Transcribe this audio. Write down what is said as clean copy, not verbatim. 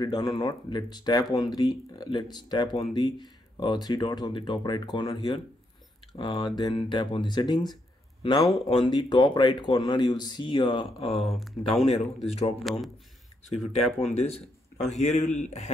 Done or not. Let's tap on the three dots on the top right corner here, then tap on the settings. Now on the top right corner you'll see a down arrow, this drop down. So if you tap on this, now here you will